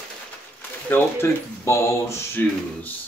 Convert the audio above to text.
Celtic ball shoes.